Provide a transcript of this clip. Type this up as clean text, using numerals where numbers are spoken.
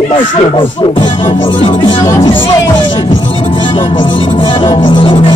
Slow motion.